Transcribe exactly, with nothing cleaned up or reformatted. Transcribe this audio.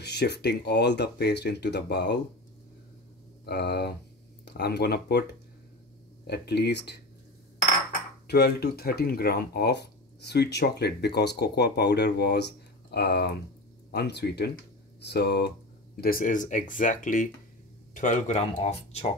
Shifting all the paste into the bowl. Uh, I'm gonna put at least twelve to thirteen gram of sweet chocolate because cocoa powder was um, unsweetened. So this is exactly twelve gram of chocolate.